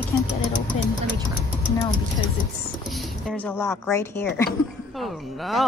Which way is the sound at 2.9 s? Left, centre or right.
Centre.